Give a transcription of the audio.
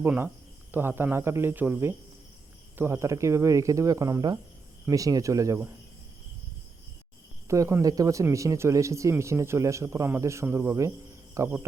না, তো হাতা না কাটলেই চলবে। তো হাতাটাকে এভাবে রেখে দেবো। এখন আমরা মেশিনে চলে যাব। তো এখন দেখতে পাচ্ছেন মেশিনে চলে এসেছি। মেশিনে চলে আসার পর আমাদের সুন্দরভাবে কাপড়টা।